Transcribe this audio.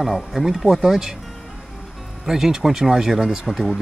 Canal. É muito importante para a gente continuar gerando esse conteúdo.